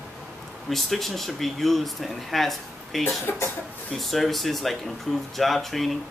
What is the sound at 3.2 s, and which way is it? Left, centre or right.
Speech, left.